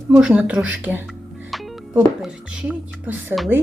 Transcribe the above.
Можна трошки поперчить, посолити.